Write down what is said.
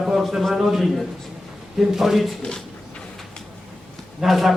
Portem anodiny, tym policzkiem. Na